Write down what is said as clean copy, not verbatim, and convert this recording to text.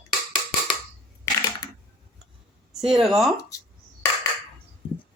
சீரகம்.